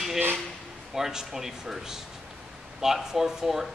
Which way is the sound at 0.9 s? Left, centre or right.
Centre.